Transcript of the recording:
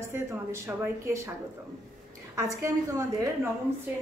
ক্লাসে তোমাদের সবাইকে স্বাগতম। আজকে আমি তোমাদের নবম শ্রেণী।